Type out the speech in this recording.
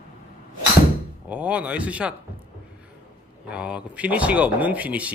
Nice shot. 야, 그 피니시가 없는 피니시.